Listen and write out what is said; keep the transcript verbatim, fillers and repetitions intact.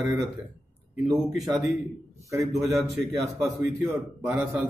कार्यरत है। इन लोगों की शादी करीब दो हज़ार छह के आसपास हुई थी और बारह साल।